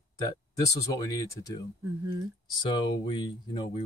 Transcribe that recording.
that this was what we needed to do. Mm-hmm. So we, you know, we